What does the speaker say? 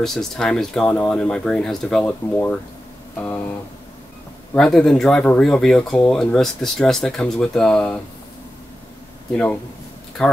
As time has gone on and my brain has developed more, rather than drive a real vehicle and risk the stress that comes with a car.